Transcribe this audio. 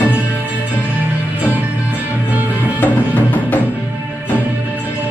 (no speech)